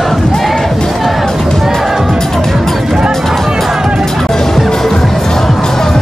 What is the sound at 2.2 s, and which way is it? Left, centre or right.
Music, centre.